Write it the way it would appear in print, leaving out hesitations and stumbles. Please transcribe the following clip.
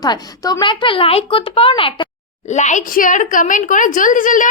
হয়। তোমরা একটা লাইক করতে পারো না? একটা like, share, comment করে জলদি জলদি।